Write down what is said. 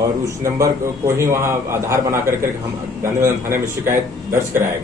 और उस नंबर को ही वहाँ आधार बना करके हम गांधी मैदान थाने में शिकायत दर्ज कराया।